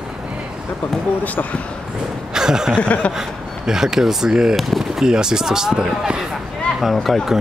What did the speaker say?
やっぱ無謀でした。いやけどすげえいいアシストしてたよ。カイ君。